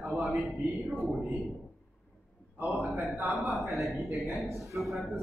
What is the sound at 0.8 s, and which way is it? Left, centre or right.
Speech, centre.